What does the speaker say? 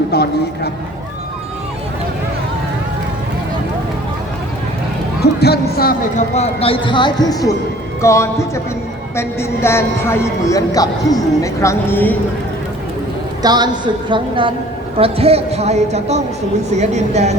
ตอนนี้ครับ ทุกท่านทราบไหมครับว่าในท้ายที่สุดก่อนที่จะเป็นดินแดนไทยเหมือนกับที่อยู่ในครั้งนี้ การศึกครั้งนั้นประเทศไทยจะต้องสูญเสียดินแดน